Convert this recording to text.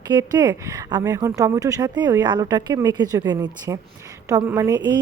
কেটে আমি এখন টমেটোর সাথে ওই আলুটাকে মেখে চোখে নিচ্ছি। মানে এই।